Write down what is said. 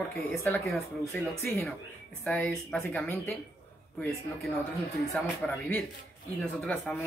Porque esta es la que nos produce el oxígeno. Esta es básicamente pues lo que nosotros utilizamos para vivir y nosotros la estamos.